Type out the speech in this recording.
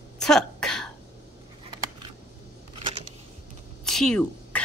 Tuck. Tuke.